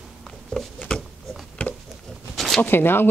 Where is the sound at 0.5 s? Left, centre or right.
Centre.